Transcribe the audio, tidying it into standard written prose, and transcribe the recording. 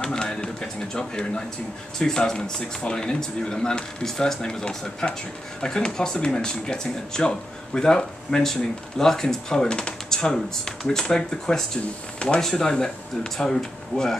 And I ended up getting a job here in 2006 following an interview with a man whose first name was also Patrick. I couldn't possibly mention getting a job without mentioning Larkin's poem, Toads, which begged the question, why should I let the toad work?